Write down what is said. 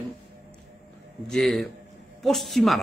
যে পশ্চিমা।